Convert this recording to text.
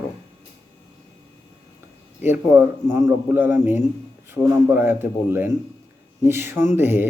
এরপর মহান রব্বুল আলামিন 16 নম্বর আয়াতে বললেন, নিঃসন্দেহে।